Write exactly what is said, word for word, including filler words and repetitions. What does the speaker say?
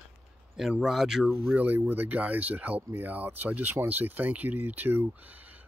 And Roger really were the guys that helped me out. So I just want to say thank you to you two.